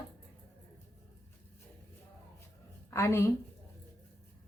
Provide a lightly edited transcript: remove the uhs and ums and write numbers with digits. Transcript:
आणि.